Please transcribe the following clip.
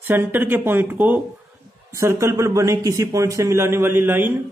Centre के point को circle पर बने किसी पॉइंट से मिलाने वाली लाइन।